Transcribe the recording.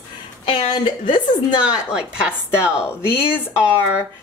And this is not like pastel. These are